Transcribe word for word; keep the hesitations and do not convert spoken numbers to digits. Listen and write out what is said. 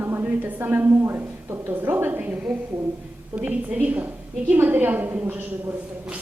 Намалюєте саме море, тобто зробите його фон. Подивіться, Віка, які матеріали ти можеш використати?